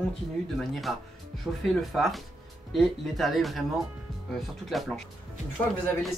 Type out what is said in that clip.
Continue de manière à chauffer le fart et l'étaler vraiment sur toute la planche. Une fois que vous avez laissé